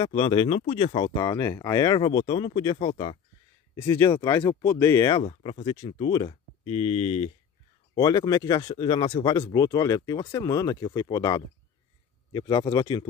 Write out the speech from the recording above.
Planta, a gente não podia faltar, né? A erva botão não podia faltar. Esses dias atrás eu podei ela para fazer tintura e olha como é que já nasceu vários brotos. Olha, tem uma semana que eu fui podada. Eu precisava fazer uma tintura.